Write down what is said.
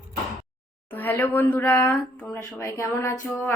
তো হ্যালো বন্ধুরা, তোমরা সবাই কেমন আছো?